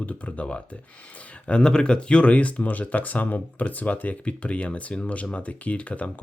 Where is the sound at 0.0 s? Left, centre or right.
Left.